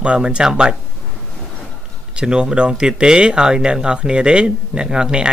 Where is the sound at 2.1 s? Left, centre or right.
Right.